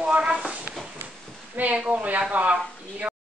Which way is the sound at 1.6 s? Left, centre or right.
Right.